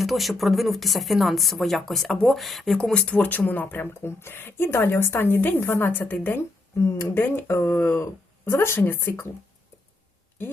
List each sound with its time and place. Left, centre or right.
0.0 s speech: centre
2.7 s speech: centre
3.2 s speech: left
6.7 s speech: left
7.2 s speech: left